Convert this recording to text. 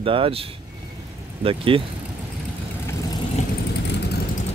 Cidade daqui.